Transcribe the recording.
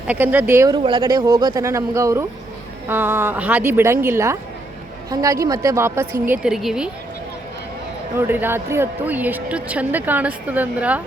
ಯಾಕಂದ್ರೆ ದೇವರು ಒಳಗಡೆ ಹೋಗೋ ತನಕ ನಮ್ಗೆ ಅವರು ಹಾದಿ ಬಿಡಂಗಿಲ್ಲ. ಹಾಗಾಗಿ ಮತ್ತೆ ವಾಪಸ್ ಹಿಂಗೆ ತಿರುಗಿವಿ. ನೋಡ್ರಿ, ರಾತ್ರಿ ಹೊತ್ತು ಎಷ್ಟು ಚಂದ ಕಾಣಿಸ್ತದಂದ್ರ.